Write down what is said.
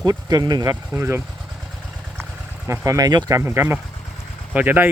ขุดเกิ่งนึ่งครับคุณผู้ชม มา พ่อแม่ยกจ๋ำผมกำเนาะ ก็จะได้